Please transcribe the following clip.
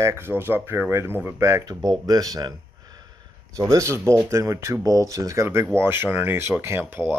Because it was up here, we had to move it back to bolt this in. So this is bolted in with two bolts, and it's got a big washer underneath so it can't pull